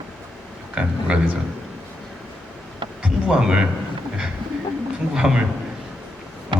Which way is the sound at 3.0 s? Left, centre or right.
Centre.